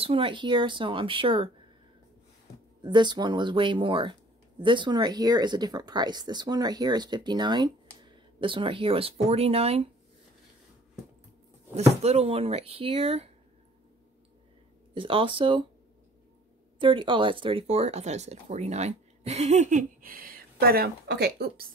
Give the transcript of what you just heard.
This one right here, so I'm sure this one was way more. This one right here is a different price. This one right here is 59. This one right here was 49. This little one right here is also 30. Oh, that's 34. I thought it said 49. But, okay, oops.